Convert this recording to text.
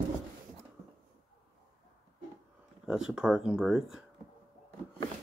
That's your parking brake.